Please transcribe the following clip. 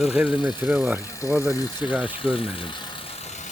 40-50 metre var. Hiç bu kadar yüksek ağaç görmedim.